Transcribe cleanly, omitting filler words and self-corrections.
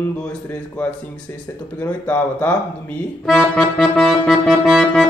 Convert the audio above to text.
1, 2, 3, 4, 5, 6, 7. Tô pegando a oitava, tá? Do Mi.